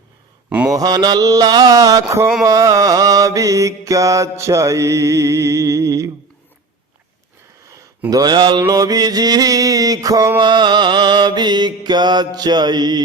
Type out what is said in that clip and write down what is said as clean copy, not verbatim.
মহান আল্লাহ ক্ষমা ভিক্ষা চাই। দয়াল নবীজি ক্ষমা ভিক্ষা চাই।